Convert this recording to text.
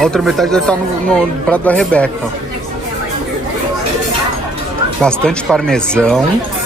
A outra metade deve estar no prato da Rebeca. Bastante parmesão.